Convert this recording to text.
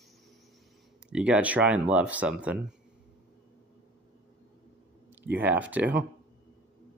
You got to try and love something. You have to.